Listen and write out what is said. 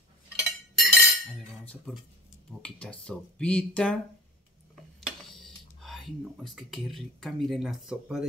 A ver, vamos a por poquita sopita. Ay, no, es que qué rica. Miren la sopa de